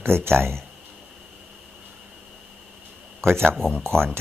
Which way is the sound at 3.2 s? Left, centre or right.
Right.